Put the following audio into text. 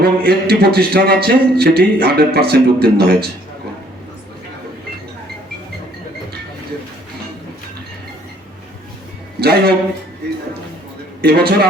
এবং একটি প্রতিষ্ঠান আছে সেটি 100% উত্তীর্ণ হয়েছে। যাই হোক, এবছর।